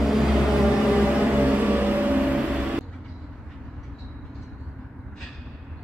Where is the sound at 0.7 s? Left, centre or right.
Right.